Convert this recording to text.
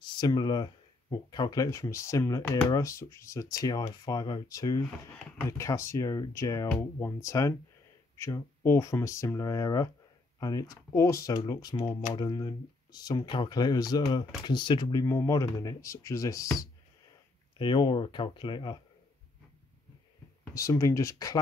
Similar, or calculators from a similar era, such as the TI-502, the Casio JL110, which are all from a similar era, and it also looks more modern than some calculators that are considerably more modern than it, such as this Aora calculator. There's something just